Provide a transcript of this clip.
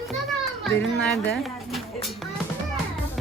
Derin nerede?